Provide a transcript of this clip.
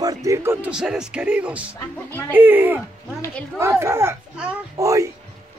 Compartir con tus seres queridos. Y acá, hoy.